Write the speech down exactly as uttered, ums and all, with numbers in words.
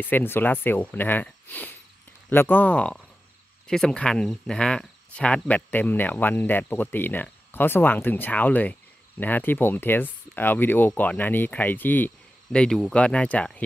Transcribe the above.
เส้นโซลาร์เซลล์นะฮะ แล้วก็ ที่สำคัญนะฮะชาร์จแบตเต็มเนี่ยวันแดดปกติเนี่ยเขาสว่างถึงเช้าเลยนะฮะที่ผม test วิดีโอก่อนหน้านี้ใครที่ได้ดูก็น่าจะเห็น